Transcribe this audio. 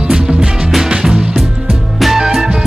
(no speech)